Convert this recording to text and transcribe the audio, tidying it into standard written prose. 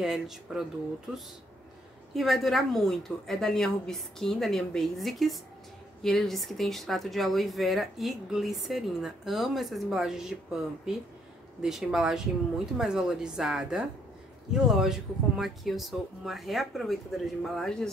De produtos. E vai durar muito. É da linha Rubiskin, da linha Basics. E ele diz que tem extrato de aloe vera e glicerina. Amo essas embalagens de pump. Deixa a embalagem muito mais valorizada. E lógico, como aqui eu sou uma reaproveitadora de embalagens,